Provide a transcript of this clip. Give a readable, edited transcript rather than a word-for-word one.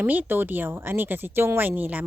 มีตัวเดียว อันนี้ก็สิจ่งไว้นี่ล่ะ